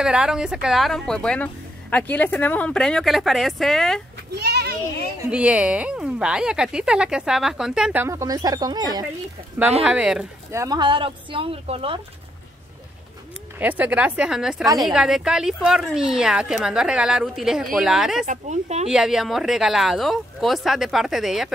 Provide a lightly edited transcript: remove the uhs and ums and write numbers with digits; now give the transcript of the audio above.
Perseveraron y se quedaron, pues bueno, aquí les tenemos un premio, ¿qué les parece? Bien. Bien, vaya, Catita es la que está más contenta, vamos a comenzar con ella. Vamos a ver. Le vamos a dar opción el color. Esto es gracias a nuestra amiga de California, que mandó a regalar útiles escolares. Y habíamos regalado cosas de parte de ella.